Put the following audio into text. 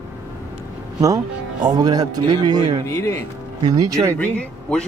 No? Oh, we're gonna have to leave you here. You need it. You need your ID. Bring it? Where's